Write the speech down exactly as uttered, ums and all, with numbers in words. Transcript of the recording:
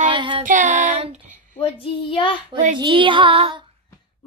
I have turned Wajiha. Wajiha.